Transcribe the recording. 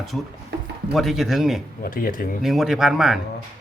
ชุดงวดที่จะถึงนี่ งวดที่จะถึง นี่งวดที่ผ่านมานี่